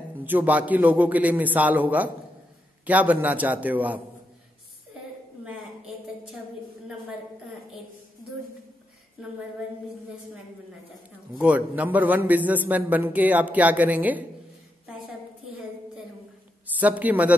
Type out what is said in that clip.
जो बाकी लोगों के लिए मिसाल होगा? क्या बनना चाहते हो आप? सर, मैं एक अच्छा एक good number 1 businessman बनना चाहता हूँ। Good, number 1 businessman बन के आप क्या करेंगे? मैं सबकी हेल्प करूँगा। सबकी मदद।